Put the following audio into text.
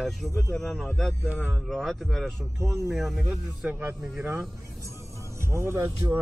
تجربه دارن، عادت دارن، راحت براشون، تند میان، نگاه جور سبقت می‌گیرن. ما از.